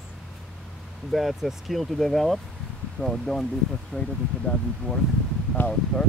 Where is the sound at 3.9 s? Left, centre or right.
Left.